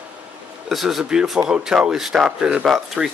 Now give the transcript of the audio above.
This is a beautiful hotel. We stopped at about 3.